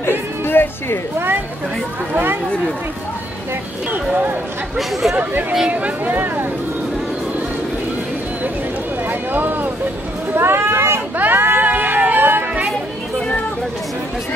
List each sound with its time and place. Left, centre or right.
0.5 s speech: left
5.7 s speech: right
6.0 s speech: right
9.1 s speech: right
10.3 s speech: right
11.1 s music: right